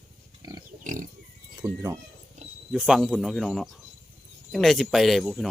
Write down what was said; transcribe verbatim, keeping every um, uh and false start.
พุ่นพี่น้อง อยู่ฟังพุ่นเนาะพี่น้องเนาะ จังไดสิไปได้บ่พี่น้อง.